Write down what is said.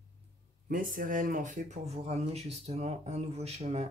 Mais c'est réellement fait pour vous ramener justement un nouveau chemin.